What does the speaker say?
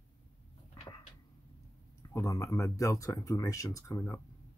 Hold on, my delta inflammation's coming up.